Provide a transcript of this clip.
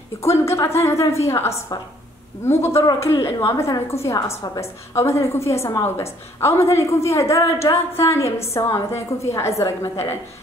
يكون قطعة ثانية مثلا فيها أصفر، مو بالضرورة كل الألوان، مثلا يكون فيها أصفر بس، أو مثلا يكون فيها سماوي بس، أو مثلا يكون فيها درجة ثانية من السماوي، مثلا يكون فيها أزرق مثلا.